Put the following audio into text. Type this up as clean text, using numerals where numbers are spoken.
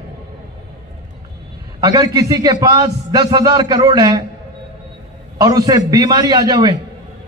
अगर किसी के पास 10,000 करोड़ है और उसे बीमारी आ जावे।